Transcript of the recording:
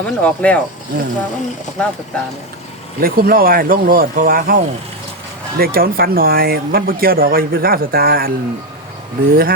มันออกแล้ว ว่ามันออกลาวสตาร์แล้ว เลยคุ้มเล่าไว้ลงโลดเพราะว่าเฮา เลขเจ้ามันฝันหน่อย มันบ่เกี่ยวดอกว่าสิเป็นลาวสตาร์อัน หรือ